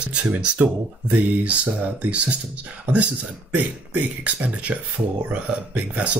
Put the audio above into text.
To install these systems. And this is a big, big expenditure for a big vessel.